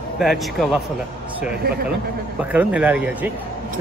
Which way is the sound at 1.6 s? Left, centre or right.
Right.